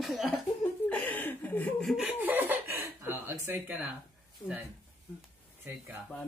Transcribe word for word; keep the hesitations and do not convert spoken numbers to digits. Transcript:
Oh, excited ka na. Side. Excited ka.